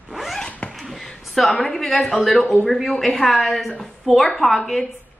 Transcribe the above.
So I'm gonna give you guys a little overview. It has 4 pockets.